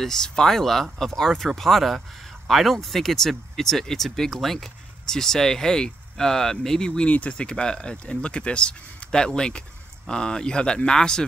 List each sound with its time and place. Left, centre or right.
0.0 s speech: centre
7.1 s speech: left
7.3 s speech: left